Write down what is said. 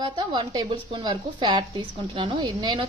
తర్వాత 1 table spoon వరకు fat తీసుకుంటున్నాను. ఇది నేను